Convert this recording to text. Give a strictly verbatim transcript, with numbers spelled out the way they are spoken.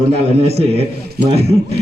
ఉండాలనేసి.